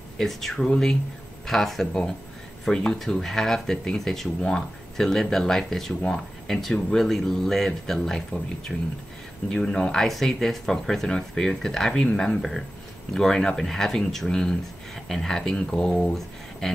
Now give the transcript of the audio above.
It's truly possible for you to have the things that you want, to live the life that you want, and to really live the life of your dreams. You know, I say this from personal experience because I remember growing up and having dreams and having goals. And